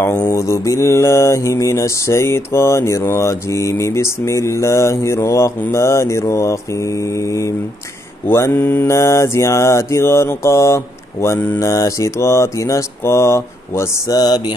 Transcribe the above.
أعوذ بالله من الشيطان الرجيم. بسم الله الرحمن الرحيم. والنازعات غرقا والناشطات نشطا. والسابحات.